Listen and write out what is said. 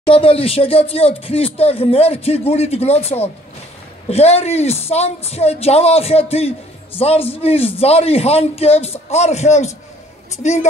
მშობელი შეგეწიოთ ქრისტე ღმერთი გულით გლოცავთ. ღერი, სამცხე, ჯავახეთი, ზარზმის ძარი ჰანკებს არხევს წმინდა.